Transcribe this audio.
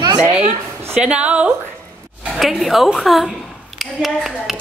Nee, Senna ook. Kijk die ogen. Heb jij gelijk.